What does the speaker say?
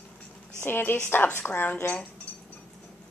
Sandy, stop scrounging.